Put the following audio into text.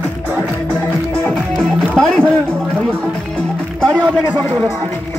ताड़ी सर, ताड़ियां बजा के स्वागत करो।